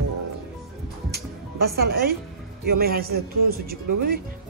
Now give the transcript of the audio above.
Basal ay iyo may haysada tuun sujig dhowdi.